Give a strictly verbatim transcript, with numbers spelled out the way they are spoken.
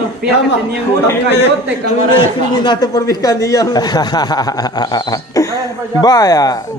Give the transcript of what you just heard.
Los pies que tenían unos cayotes, camarada. Me discriminaste por mis canillas. Vaya.